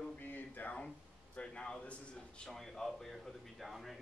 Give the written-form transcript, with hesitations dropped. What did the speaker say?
Will be down right now. This is showing it up, but your hood will be down right